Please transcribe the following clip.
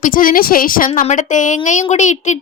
പ്പിച്ചതിന് ശേഷം നമ്മുടെ തേങ്ങയും കൂടി ഇട്ടിട്ട്.